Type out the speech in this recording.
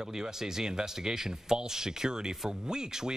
WSAZ investigation, false security. For weeks, we